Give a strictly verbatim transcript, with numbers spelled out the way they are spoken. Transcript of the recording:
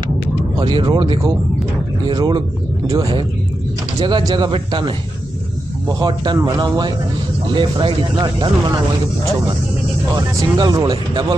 और ये रोड देखो, ये रोड जो है जगह जगह पे टर्न है, बहुत टर्न बना हुआ है। लेफ्ट राइट इतना टर्न बना हुआ है कि पूछो मत। और सिंगल रोड है, डबल।